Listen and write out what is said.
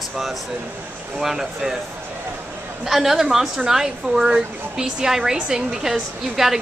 Spots and wound up fifth. Another monster night for BCI Racing because you've got a